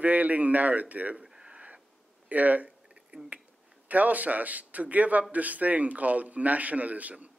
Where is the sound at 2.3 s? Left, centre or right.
Right.